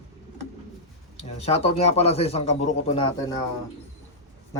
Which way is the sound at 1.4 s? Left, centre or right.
Centre.